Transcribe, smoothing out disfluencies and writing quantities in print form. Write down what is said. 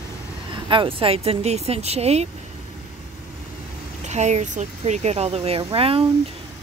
Outside's in decent shape. Tires look pretty good all the way around.